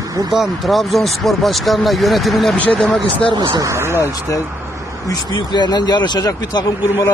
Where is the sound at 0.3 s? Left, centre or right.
Centre.